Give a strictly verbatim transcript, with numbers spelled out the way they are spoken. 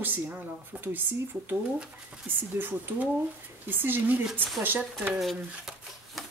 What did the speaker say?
Aussi, hein? Alors, photo ici, photo, ici deux photos. Ici, j'ai mis les petites pochettes euh,